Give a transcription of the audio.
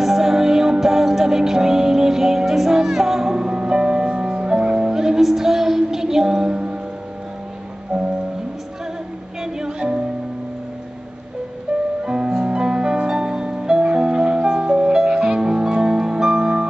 Et emporte avec lui les rires des enfants et les Mistral gagnants. Les Mistral gagnants.